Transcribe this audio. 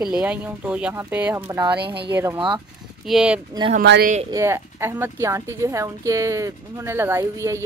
ले आई हूँ। तो यहाँ पे हम बना रहे हैं ये रवा। ये हमारे अहमद की आंटी जो है उन्होंने लगाई हुई है।